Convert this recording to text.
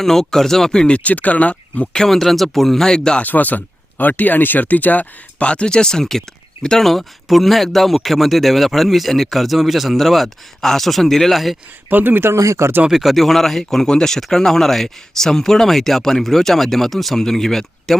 कर्जमाफी निश्चित करणार, मुख्यमंत्र्यांचं पुन्हा एकदा आश्वासन, अटी आणि शर्तीच्या पात्रतेचे संकेत. मित्रांनो, पुन्हा एकदा मुख्यमंत्री देवेंद्र फडणवीस यांनी कर्जमाफीच्या संदर्भात आश्वासन दिलेलं आहे. परंतु मित्रांनो, हे कर्जमाफी कधी होणार आहे, कोणकोणत्या शेतकऱ्यांना होणार आहे, संपूर्ण माहिती आपण व्हिडिओच्या माध्यमातून समजून घेऊयात. त्यामुळे